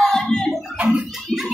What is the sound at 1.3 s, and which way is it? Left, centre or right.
Music, centre.